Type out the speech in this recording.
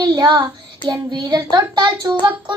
N വിരൽ തൊട്ടാൽ ചുവക്കും.